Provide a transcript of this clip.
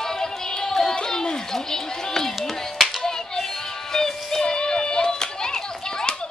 Let me get them out. Let me get them out.